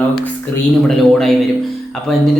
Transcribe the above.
Screen ഇവിടെ ലോഡായി വരും. അപ്പോൾ എന്തിന്റെ